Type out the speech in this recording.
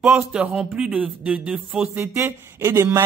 Posts remplis de fausseté et de.